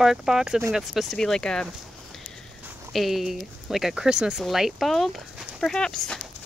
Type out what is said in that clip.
Sparkbox. I think that's supposed to be like a Christmas light bulb, perhaps.